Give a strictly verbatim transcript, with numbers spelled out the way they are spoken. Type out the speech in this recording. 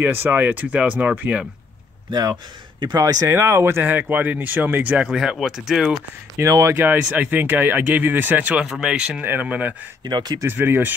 P S I at two thousand R P M. Now, you're probably saying, oh, what the heck, why didn't he show me exactly how, what to do? You know what, guys, I think I, I gave you the essential information, and I'm gonna, you know, keep this video